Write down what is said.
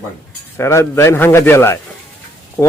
সেরা দেন হাঙ্গা দিয়ে লাই।